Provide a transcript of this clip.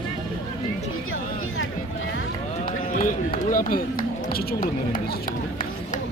이제 어디 가는 거야? 원래 앞에 저쪽으로 내리는데 저쪽으로.